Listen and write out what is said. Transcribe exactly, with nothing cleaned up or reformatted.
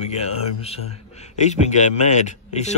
We get home, so he's been going mad. He's